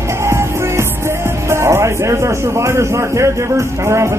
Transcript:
All right, there's our survivors and our caregivers coming around for